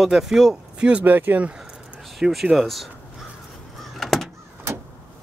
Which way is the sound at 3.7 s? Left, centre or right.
Centre.